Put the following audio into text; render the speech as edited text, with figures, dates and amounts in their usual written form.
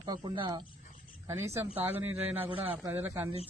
తప్పకుండా కనీసం తాగునీరైనా కూడా ప్రజలకు అందించాలి.